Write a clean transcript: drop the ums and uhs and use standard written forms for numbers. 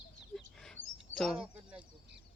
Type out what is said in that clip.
તો.